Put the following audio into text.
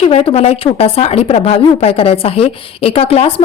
शिवाय तुम्हाला एक छोटासा आणि प्रभावी उपाय करायचा आहे. एका ग्लास.